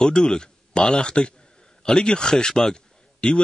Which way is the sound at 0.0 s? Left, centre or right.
Centre.